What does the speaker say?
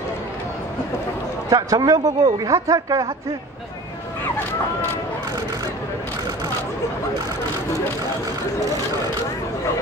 자, 정면 보고 우리 하트 할까요? 하트.